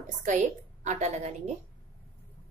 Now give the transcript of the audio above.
इसका एक आटा लगा लेंगे।